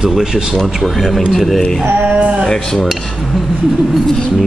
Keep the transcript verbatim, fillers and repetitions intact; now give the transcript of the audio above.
Delicious lunch we're having today. Uh, Excellent.